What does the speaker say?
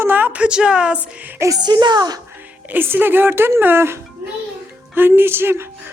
Ne yapacağız? Esila. Esila gördün mü? Neyi? Anneciğim.